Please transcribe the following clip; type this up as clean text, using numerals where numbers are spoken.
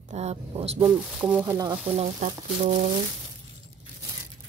Tapos, kumuha lang ako ng tatlong.